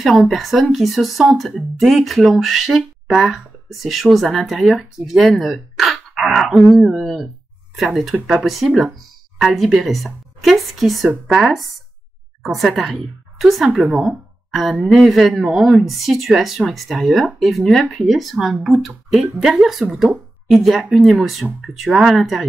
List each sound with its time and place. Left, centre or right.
0.0 s speech: centre
13.8 s speech: centre
14.5 s speech: centre